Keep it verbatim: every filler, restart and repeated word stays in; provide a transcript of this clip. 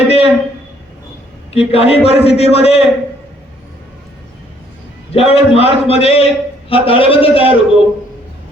माहितीये की काही परिस्थितीमध्ये ज्यावेळेस मार्च मध्ये हा ताळेबंद तयार होतो.